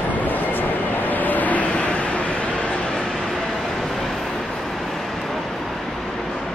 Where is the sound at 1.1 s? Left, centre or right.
Left.